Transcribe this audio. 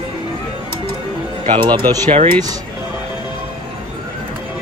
Gotta love those cherries.